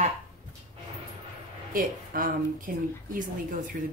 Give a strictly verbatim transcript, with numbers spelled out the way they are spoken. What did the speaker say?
It um, can easily go through the